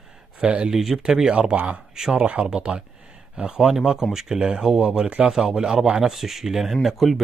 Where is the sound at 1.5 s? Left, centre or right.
Right.